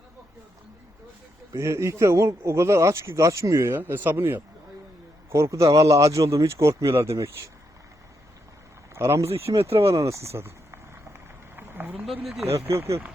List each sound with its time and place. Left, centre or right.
1.5 s a man's voice: right
3.8 s a man's voice: right
9.0 s speech: right
12.0 s speech: centre
12.6 s a man's voice: right